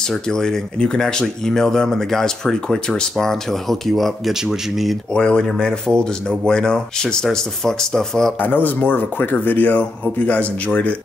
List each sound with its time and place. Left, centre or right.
0.1 s speech: centre
4.3 s a man's voice: centre
5.1 s speech: centre
8.4 s speech: left